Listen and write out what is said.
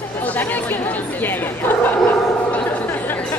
Oh, that's the one who jumped in. Yeah.